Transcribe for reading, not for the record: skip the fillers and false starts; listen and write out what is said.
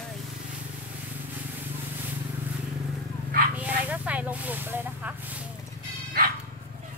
มีอะไรก็ใส่ลงหลุมไปเลยนะคะ